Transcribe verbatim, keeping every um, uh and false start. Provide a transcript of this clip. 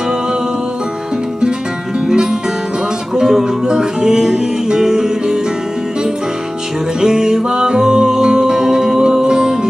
В осколках еле-еле черней Воронина.